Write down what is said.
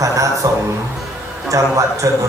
คณะสงฆ์ จังหวัดชลบุ